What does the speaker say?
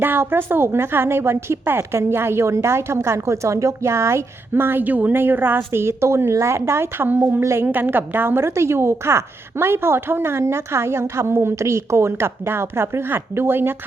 ดาวพระศุกร์นะคะ ในวันที่ 8 กันยายนได้ทำการโคจรยกย้าย มาอยู่ในราศีตุลและได้ทำมุมเล็งกันกับดาวมฤตยูค่ะ ไม่พอเท่านั้นนะคะ ยังทำมุมตรีโกณกับดาวพระพฤหัสด้วยนะคะ